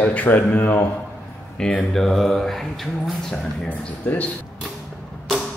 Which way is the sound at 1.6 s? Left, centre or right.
Centre.